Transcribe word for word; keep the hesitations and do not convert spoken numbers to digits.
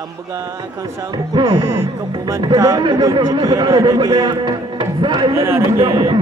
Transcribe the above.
An buga akan samu kuɗi, ka kumanta bugun ciki yana rage yana rage.